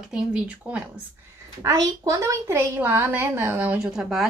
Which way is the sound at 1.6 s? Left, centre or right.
Right.